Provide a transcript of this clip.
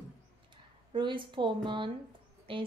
Louis Beaumont.